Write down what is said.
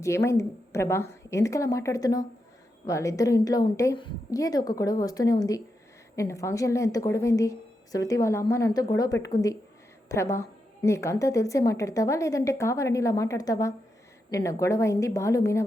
ఏమైంది ప్రభా, ఎందుకలా మాట్లాడుతున్నావు? వాళ్ళిద్దరూ ఇంట్లో ఉంటే ఏదో ఒక గొడవ వస్తూనే ఉంది. నిన్న ఫంక్షన్లో ఎంత గొడవైంది, శృతి వాళ్ళ అమ్మ నాన్నతో గొడవ పెట్టుకుంది. ప్రభా, నీకంతా తెలిసే మాట్లాడతావా లేదంటే కావాలని ఇలా మాట్లాడతావా? నిన్న గొడవ అయింది బాలు మీనా.